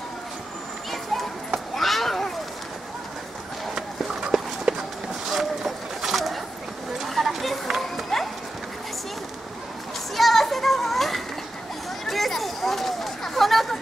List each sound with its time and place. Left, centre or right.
1.8 s children playing: centre
4.2 s run: centre
5.3 s a sound: centre
8.1 s dog: centre
10.1 s children playing: centre
12.1 s a sound: centre